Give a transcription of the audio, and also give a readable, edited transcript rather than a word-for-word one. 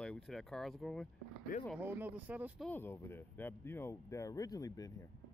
Like we see that cars going. There's a whole nother set of stores over there that, you know, that originally been here.